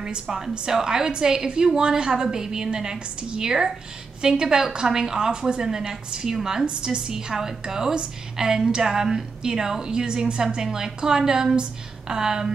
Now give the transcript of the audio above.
Respond. So I would say if you want to have a baby in the next year, think about coming off within the next few months to see how it goes, and you know, using something like condoms.